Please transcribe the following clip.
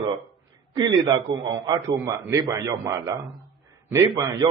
ကိလေသာကုန်အောင် အားထုတ်မှ နိဗ္ဗာန်ရောက်မှာလား၊ နိဗ္ဗာန်ရောက